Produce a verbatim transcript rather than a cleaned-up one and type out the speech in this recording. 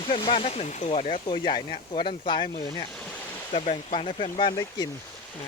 เพื่อนบ้านทักหนึ่งตัวเดี๋ยวตัวใหญ่เนี่ยตัวด้านซ้ายมือเนี่ย จะแบ่งปันให้เพื่อนบ้านได้กินนะ